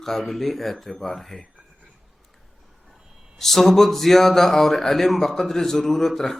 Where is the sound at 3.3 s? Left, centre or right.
Centre.